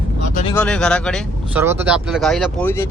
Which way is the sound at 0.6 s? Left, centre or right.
Centre.